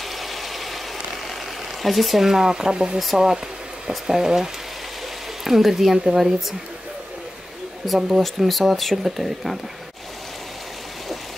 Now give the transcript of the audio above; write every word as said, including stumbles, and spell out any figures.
А здесь я на крабовый салат поставила ингредиенты вариться. Забыла, что мне салат еще готовить надо.